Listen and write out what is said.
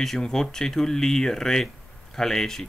Voce Tulli re Callaeci.